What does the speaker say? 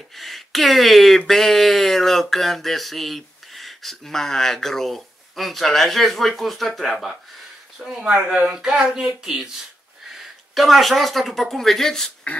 Che bello când sei magro. Înțelegeți voi cum stă treaba? Să nu meargă în carne, chiți. Cămașa asta, după cum vedeți,